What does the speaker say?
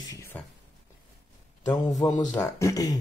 FIFA. Então vamos lá.